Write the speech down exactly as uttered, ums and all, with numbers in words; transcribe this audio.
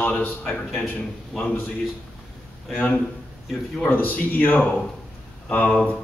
Mellitus, hypertension, lung disease. And if you are the C E O of